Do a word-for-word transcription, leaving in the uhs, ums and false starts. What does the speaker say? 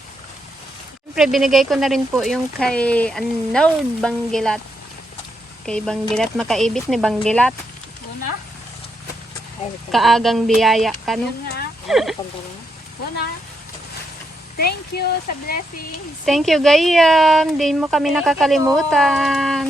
Siyempre, binigay ko na rin po yung kay Unknown Banggilat. Kay Banggilat, makaibit ni Banggilat. Una? Kaagang biyaya ka, no? Yun nga. Una. Thank you sa blessings. Thank you, Gayam. Di mo kami nakakalimutan.